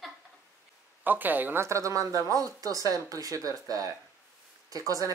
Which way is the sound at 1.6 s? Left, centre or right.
Right.